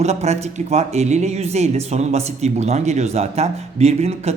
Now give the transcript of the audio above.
Burada pratiklik var. 50 ile %50. Sorunun basitliği buradan geliyor zaten. Birbirinin katı.